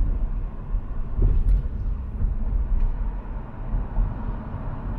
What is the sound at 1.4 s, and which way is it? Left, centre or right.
Vehicle, left.